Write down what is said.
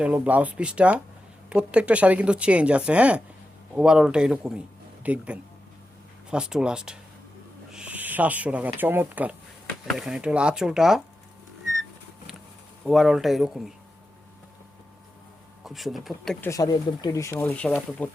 হলো ব্লাউজ পিসটা। প্রত্যেকটা শাড়ি কিন্তু চেঞ্জ আছে, হ্যাঁ। ওভারঅলটা এরকমই দেখবেন, first to last. 700 টাকা, চমৎকার। দেখেন, এটা হলো আঁচলটা, ওভারঅলটা এরকমই, খুব সুন্দর। প্রত্যেকটা শাড়ি একদম ট্রেডিশনাল হিসাবে আপনি পরতে।